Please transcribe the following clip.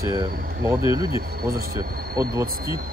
Молодые люди в возрасте от 20.